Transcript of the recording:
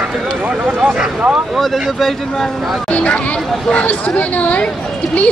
Oh, there's a Belgian man. And first winner, please.